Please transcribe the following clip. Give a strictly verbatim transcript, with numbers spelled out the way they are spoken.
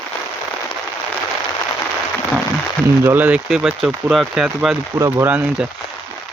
জলে দেখতেই পাচ্ছ পুরা খেত বাদ পুরো ভরা নিচে।